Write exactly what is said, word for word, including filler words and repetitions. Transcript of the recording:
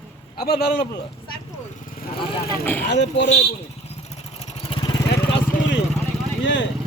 আবার দাঁড়ান আপনারা। আরে পরে বলে এক কাজ করি ইয়ে।